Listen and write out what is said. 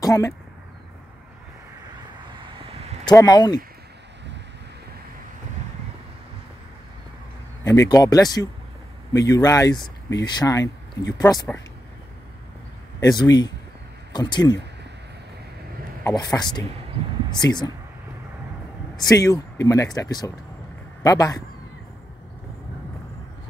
Comment. Toa maoni. And may God bless you. May you rise, may you shine, and you prosper as we continue our fasting season. See you in my next episode. Bye-bye.